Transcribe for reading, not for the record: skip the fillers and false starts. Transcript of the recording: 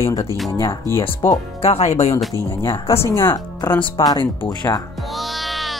Yung datingan niya. Yes po, kakaiba yung datingan niya. Kasi nga, transparent po siya.